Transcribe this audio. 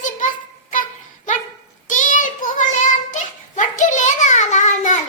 మట్టి వెళ్ళిపోవాలి అంటే మట్టి లేదా అలా అనాలి.